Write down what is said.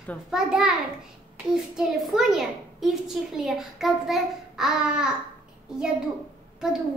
В подарок и в телефоне, и в чехле. Когда я подумала.